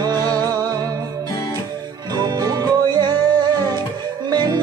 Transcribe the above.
Gopu goye.